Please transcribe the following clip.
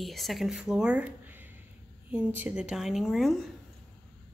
Second floor into the dining room.